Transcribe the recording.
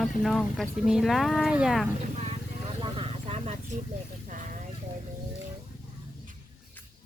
พี่น้องก็สิมีหลายอย่าง มัดละหาสามมัด10แม่ก็ขายซอยแม่